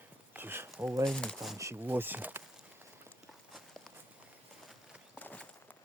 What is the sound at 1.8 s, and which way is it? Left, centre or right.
Speech, right.